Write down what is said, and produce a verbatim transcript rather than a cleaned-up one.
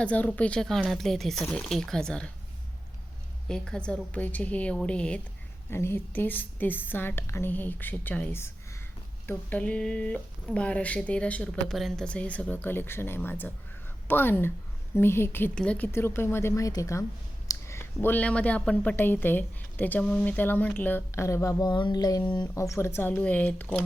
हजार रुपयाचे कानातले आहेत हे सगळे. एक हजार एक हजार रुपयाचे हे एवढे आहेत आणि हे तीस तीस साठ आणि हे एकशे चाळीस, टोटल बाराशे तेराशे रुपयेपर्यंतचं हे सगळं कलेक्शन आहे माझं. पण मी हे घेतलं किती रुपयेमध्ये माहिती आहे का? बोलण्यामध्ये आपण पटाईत आहे, त्याच्यामुळे मी त्याला म्हटलं, अरे बाबा, ऑनलाईन ऑफर चालू आहेत.